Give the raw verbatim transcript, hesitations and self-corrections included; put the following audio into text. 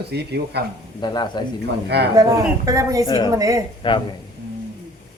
สีผิวค ดาราสายสิญจน์มัน ครับ ดาราไปแล้วพญายศิลป์มาเนี่ย ครับ อืม